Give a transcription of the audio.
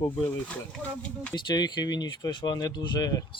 Побилися. В місті Оріхові ніч пройшла не дуже.